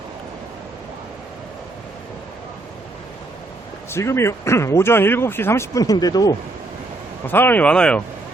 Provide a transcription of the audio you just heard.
지금이 오전 7시 30분인데도 사람이 많아요.